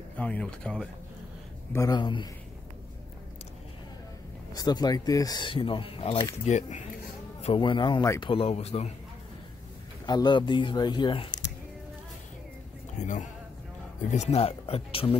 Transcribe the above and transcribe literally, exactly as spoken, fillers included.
I don't even know what to call it. But um, stuff like this, you know, I like to get for winter. I don't like pullovers though. I love these right here. You know, if it's not a tremendous